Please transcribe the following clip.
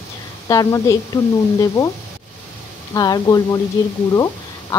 তার মধ্যে একটু নুন দেব আর গোলমরিচের গুঁড়ো।